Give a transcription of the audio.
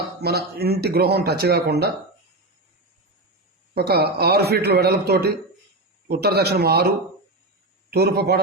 మన ఇంటి గృహం టచ్ కాకుండా ఒక 6 ఫీట్ల వెడల్పుతోటి ఉత్తర దక్షిణం 6, తూర్పు.